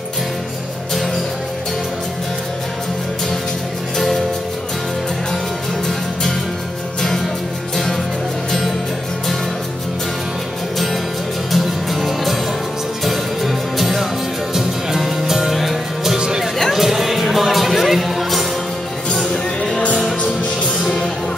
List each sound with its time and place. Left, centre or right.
8.5 s music: centre
11.5 s music: centre
16.2 s music: centre
16.7 s music: centre
19.3 s music: centre